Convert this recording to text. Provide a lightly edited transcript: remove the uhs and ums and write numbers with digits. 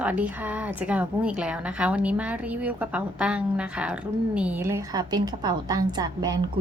วัสดีค่ะเจอกันกับกุ้งอีกแล้วนะคะ วันนี้มารีวิวกระเป๋าตังค์นะคะ รุ่นนี้เลยค่ะ เป็นกระเป๋าตังค์จากแบรนด์